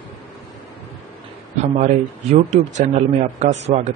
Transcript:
हमारे YouTube channel में आपका स्वागत।